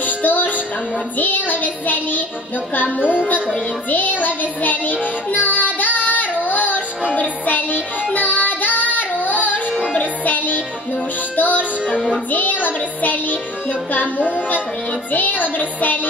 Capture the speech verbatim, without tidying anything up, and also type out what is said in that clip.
Что ж, кому дело вязали, но кому какое дело вязали, на дорожку бросали, на дорожку бросали. Ну что ж, кому дело бросали, но кому какое дело бросали.